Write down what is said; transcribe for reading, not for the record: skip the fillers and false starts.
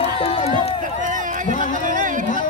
Tinh Hạnh Phúc. Và hai.